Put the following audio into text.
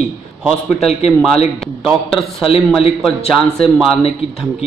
Hospital के मालिक doctor Salim Malik पर जान से मारने की धमकी।